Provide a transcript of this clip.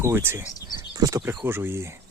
Околиці. Просто приходжу і.